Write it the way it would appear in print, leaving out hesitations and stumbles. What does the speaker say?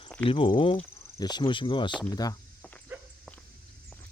일부 심으신 것 같습니다.